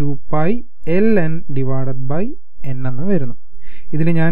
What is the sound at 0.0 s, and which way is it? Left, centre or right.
Speech, right.